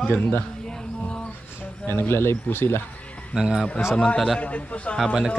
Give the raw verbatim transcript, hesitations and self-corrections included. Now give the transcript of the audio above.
Ganda. Oh. Yan, nagla-live po sila ng uh, pansamantala habang nagka